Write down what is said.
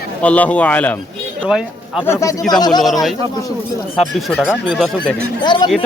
আল্লাহু আলাম। ভাই, আপনার কাছে কি দাম বললো বড় ভাই? 2600 টাকা। প্রিয় দর্শক দেখেন এটা।